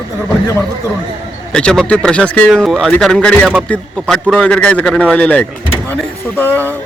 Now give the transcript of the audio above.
नगरपालिकेच्या मार्फत करून घेऊ. त्याच्या बाबतीत प्रशासकीय अधिकाऱ्यांकडे या बाबतीत पाठपुरावा वगैरे काय करण्यात आलेला आहे का? आणि स्वतः.